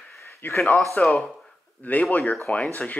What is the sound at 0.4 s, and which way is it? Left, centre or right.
Speech, left.